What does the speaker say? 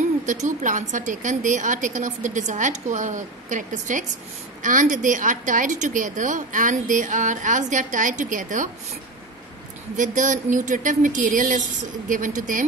The two plants are taken, they are taken of the desired characteristics and they are tied together, and they are, as they are tied together with the nutritive material is given to them.